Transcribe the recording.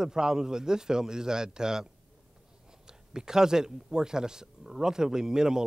The problems with this film is that because it works at a relatively minimal